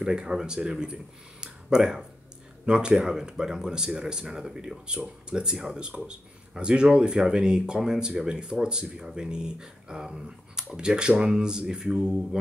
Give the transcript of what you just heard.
Feel like I haven't said everything, but I have. No, actually I haven't, but I'm going to say the rest in another video. So let's see how this goes. As usual, if you have any comments, if you have any thoughts, if you have any objections, if you